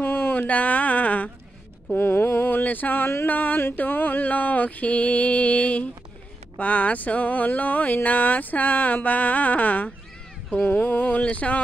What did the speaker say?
সুদা ফুল চন্দন তুলসী, পাছলৈ নাচাবা ফুল।